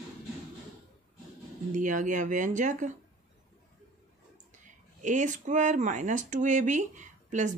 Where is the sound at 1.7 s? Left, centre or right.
Right.